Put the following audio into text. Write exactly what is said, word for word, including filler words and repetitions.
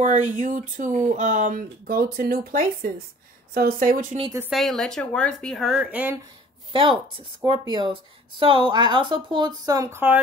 You to um, go to new places. So say what you need to say. Let your words be heard and felt, Scorpios. So I also pulled some cards.